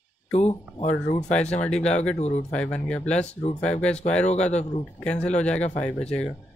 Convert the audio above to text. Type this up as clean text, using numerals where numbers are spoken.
2 और √5 से मल्टीप्लाई होकर 2 √5 बन गया, प्लस √5 का स्क्वायर होगा तो रूट कैंसिल हो जाएगा, 5 बचेगा।